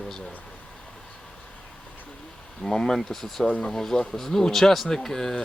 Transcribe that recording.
Азова. Моменти соціального захисту. Ну, учасник.